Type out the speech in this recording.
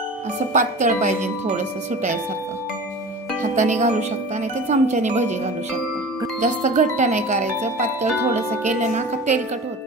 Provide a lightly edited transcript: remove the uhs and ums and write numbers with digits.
असं पातळ पाहिजे थोडंसं सुटायसारखं. हाताने घालू शकता नाही तर चमच्याने भजी घालू शकता. जास्त घट्ट नाही करायचं, पातळ थोडंसं केलं ना का तेलकट होत.